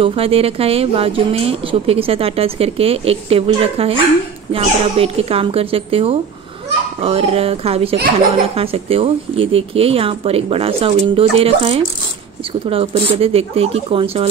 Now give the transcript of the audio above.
Sofa दे रखा है, बाजू में सोफे के साथ अटैच करके एक टेबल रखा है जहाँ पर आप बैठ के काम कर सकते हो और खाना वाना खा सकते हो। ये देखिए यहाँ पर एक बड़ा सा विंडो दे रखा है, इसको थोड़ा ओपन करके देखते हैं कि कौन सा वाला।